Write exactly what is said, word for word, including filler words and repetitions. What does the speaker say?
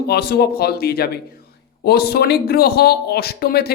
অশুভ ফল দিয়ে যাবে। ও শনি গ্রহ অষ্টমে।